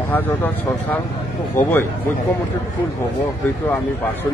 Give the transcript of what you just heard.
মহাজোঁটৰ চৰকাৰটো হ'বই, মুখ্যমন্ত্ৰী কোন হ'ব সেইটো আমি বাছনি।